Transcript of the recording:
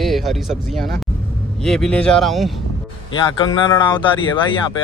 हरी सब्जियां ना, ये भी ले जा रहा हूँ। यहाँ कंगना रणावत आ रही है भाई यहाँ पे।